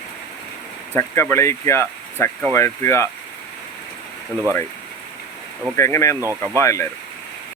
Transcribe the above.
ചക്ക വിളയിക്കുക, ചക്ക വഴറ്റുക എന്ന് പറയും. നമുക്ക് എങ്ങനെയെന്ന് നോക്കാം. വാ എല്ലാവരും.